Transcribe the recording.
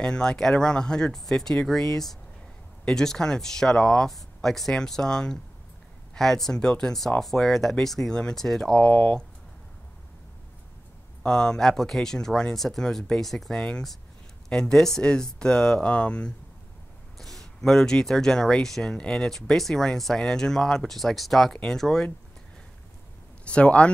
And like at around 150 degrees, it just kind of shut off. Like Samsung had some built-in software that basically limited all applications running except the most basic things. And this is the Moto G third generation, and it's basically running CyanogenMod, which is like stock Android. So I'm